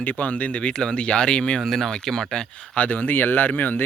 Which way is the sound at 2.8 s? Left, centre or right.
Left.